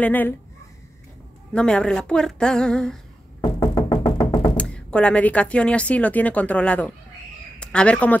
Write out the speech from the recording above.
En él. No me abre la puerta. Con la medicación y así lo tiene controlado. A ver cómo.